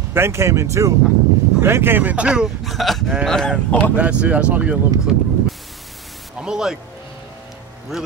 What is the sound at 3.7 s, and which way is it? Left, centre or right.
Speech, centre.